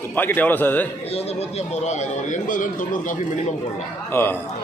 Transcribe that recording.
Packet எவ்வளோ sir இது? இது வந்து 150 ரூபாங்க. இது ஒரு 80லேருந்து 90 காஃபி மினிமம் போடலாம். ஆ.